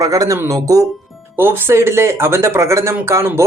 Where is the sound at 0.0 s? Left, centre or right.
Right.